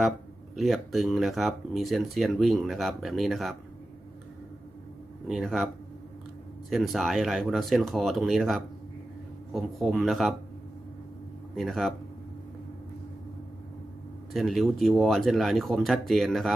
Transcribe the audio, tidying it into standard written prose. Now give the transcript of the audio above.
เรียบตึงนะครับ มีเส้นเสี้ยนวิ่งนะครับ แบบนี้นะครับ นี่นะครับ เส้นสายอะไรพวกนั้นเส้นคอตรงนี้นะครับ คมๆนะครับ นี่นะครับ เส้นริ้วจีวรเส้นลายนี่คมชัดเจนนะครับ